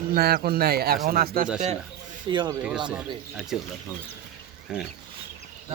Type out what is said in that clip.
না, এখন নাই, এখন আস্তে আস্তে ইয়ে হবে, ঠিক আছে, আচ্ছা, হ্যাঁ।